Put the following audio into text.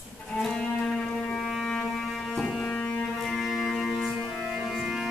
(no speech)